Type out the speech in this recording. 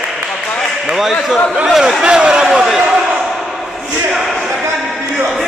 Давай еще. Первый, первый работай.